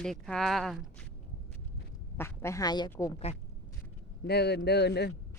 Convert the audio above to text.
ดีค่ะ ไปหายายกลมกัน เดินเดินเดิน